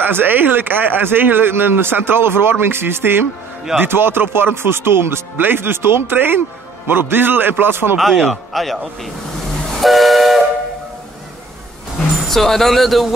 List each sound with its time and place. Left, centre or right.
0.0 s speech: right
8.3 s a man's voice: centre
9.8 s train: centre
12.3 s speech: centre